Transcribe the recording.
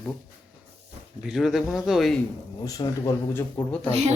ভিডিওটা দেখবো না তো, ওই ওর সঙ্গে একটু গল্প গুজব করবো, তারপর।